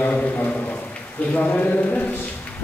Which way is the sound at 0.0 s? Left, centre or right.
Left.